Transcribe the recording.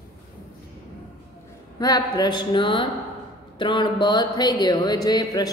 હવે આ પ્રશ્ન 3 બ થઈ ગયો. હવે જોઈએ પ્રશ્ન.